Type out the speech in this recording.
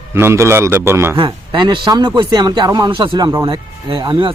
নন্দলাল দেববর্মা। হ্যাঁ, তাইনের সামনে কইছে, এমনকি আরো মানুষ আছিল, আমরা অনেক, আমিও।